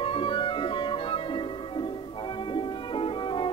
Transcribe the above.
(no speech)